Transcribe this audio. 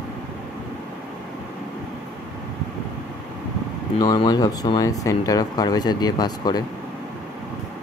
Normal সবসময় centre of curvature দিয়ে pass করে।